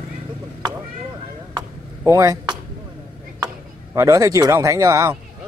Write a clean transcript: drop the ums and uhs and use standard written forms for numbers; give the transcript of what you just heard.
Uống đi. Mà đỡ theo chiều đó không thắng cho phải không?